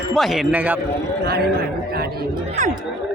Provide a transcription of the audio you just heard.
บ่เห็นนะครับ ตาดีหน่อย ตาดี